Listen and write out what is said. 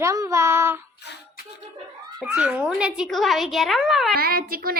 રમવા. પછી હું ને ચીકુ આવી ગયા રમવા. મારા ચીકુને.